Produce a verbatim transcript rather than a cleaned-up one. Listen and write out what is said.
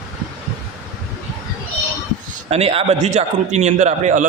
અને આ બધી જ આકૃતિની અંદર આપણે અલગ.